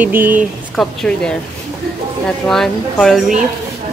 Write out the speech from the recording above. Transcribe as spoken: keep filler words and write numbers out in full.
The sculpture there. That one, coral reef.